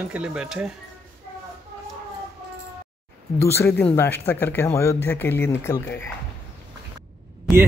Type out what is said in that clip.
के लिए बैठे। दूसरे दिन नाश्ता करके हम अयोध्या के लिए निकल गए। ये।